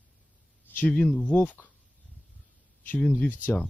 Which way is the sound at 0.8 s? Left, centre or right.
Left.